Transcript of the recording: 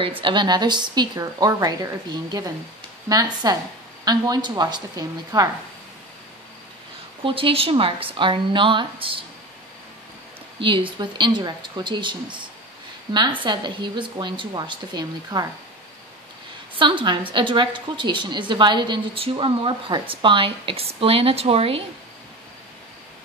Of another speaker or writer are being given. Matt said, "I'm going to wash the family car." Quotation marks are not used with indirect quotations. Matt said that he was going to wash the family car. Sometimes a direct quotation is divided into two or more parts by explanatory.